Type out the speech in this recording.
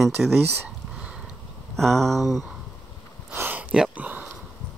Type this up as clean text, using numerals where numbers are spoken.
Into these. Yep.